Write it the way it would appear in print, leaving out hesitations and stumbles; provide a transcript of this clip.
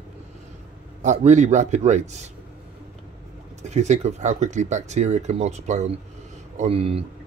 at really rapid rates. If you think of how quickly bacteria can multiply on